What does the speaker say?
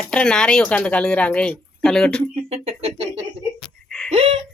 மற்ற நாரையும் உட்காந்து கழுகுறாங்க. கழுகட்டும்.